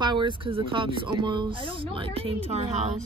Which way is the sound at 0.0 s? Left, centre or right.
Centre.